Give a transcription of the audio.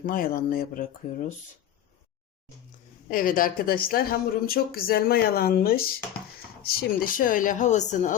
Mayalanmaya bırakıyoruz. Evet arkadaşlar, hamurum çok güzel mayalanmış. Şimdi şöyle havasını